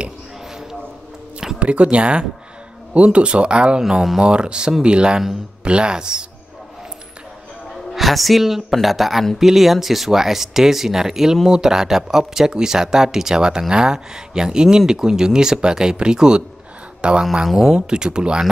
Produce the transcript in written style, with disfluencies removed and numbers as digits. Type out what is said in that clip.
Berikutnya untuk soal nomor 19. Hasil pendataan pilihan siswa SD Sinar Ilmu terhadap objek wisata di Jawa Tengah yang ingin dikunjungi sebagai berikut. Tawangmangu 76,